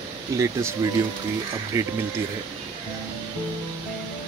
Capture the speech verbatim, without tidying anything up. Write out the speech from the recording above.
Latest video की update मिलती रहे।